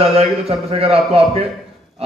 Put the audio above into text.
आ जाएगी तो चंद्रशेखर आपको आपके।